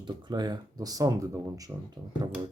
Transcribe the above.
Dokleję do sondy, dołączyłem ten kawałek.